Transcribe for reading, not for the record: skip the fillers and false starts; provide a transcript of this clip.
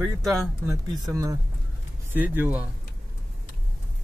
Закрыто написано, все дела.